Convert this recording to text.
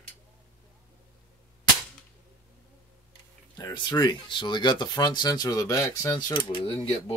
There are three. So they got the front sensor, the back sensor, but they didn't get both.